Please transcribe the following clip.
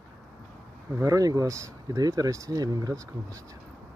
Вороний глаз – ядовитое растение Ленинградской области.